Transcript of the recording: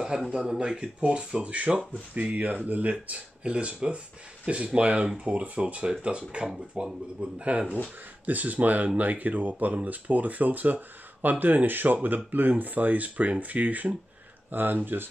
I hadn't done a naked portafilter shot with the Lelit Elizabeth. This is my own portafilter. It doesn't come with one with a wooden handle. This is my own naked or bottomless portafilter. I'm doing a shot with a bloom phase pre-infusion and just